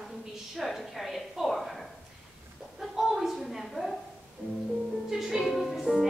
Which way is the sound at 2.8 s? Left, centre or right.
Centre.